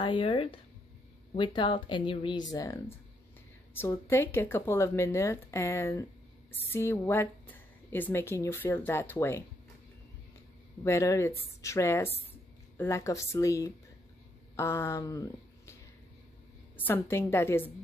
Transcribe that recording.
Tired without any reason. So take a couple of minutes and see what is making you feel that way. Whether it's stress, lack of sleep, something that is